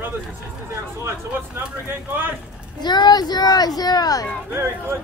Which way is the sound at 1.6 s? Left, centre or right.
Right.